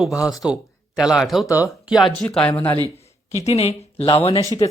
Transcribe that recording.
उभा असतो. त्याला आठवतं की आजी काय म्हणाली, की तिने लावण्याशी.